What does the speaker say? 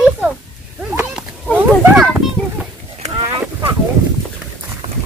Isso.